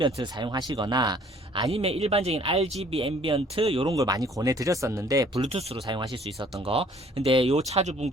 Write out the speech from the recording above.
Ambient 사용하시거나 아니면 일반적인 RGB ambient 요런 걸 많이 권해드렸었는데 블루투스로 사용하실 수 있었던 거. 근데 요 차주분.